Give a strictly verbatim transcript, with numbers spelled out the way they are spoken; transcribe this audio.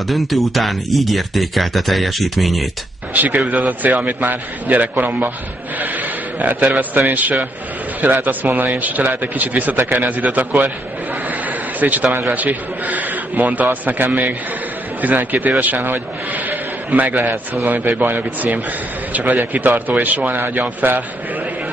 A döntő után így értékelte teljesítményét. Sikerült az a cél, amit már gyerekkoromban elterveztem, és lehet azt mondani, és hogyha lehet egy kicsit visszatekerni az időt, akkor Szécsi Tamás bácsi mondta azt nekem még tizenegy-két évesen, hogy meg lehet az olimpiai bajnoki cím, csak legyek kitartó és soha ne adjam fel.